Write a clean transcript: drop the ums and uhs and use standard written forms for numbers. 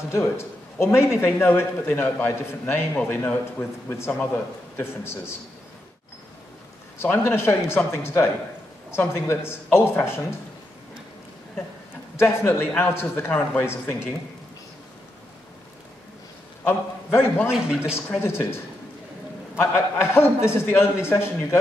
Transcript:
To do it. Or maybe they know it, but they know it by a different name, or they know it with some other differences. So I'm going to show you something today, something that's old-fashioned, definitely out of the current ways of thinking, very widely discredited. I hope this is the only session you go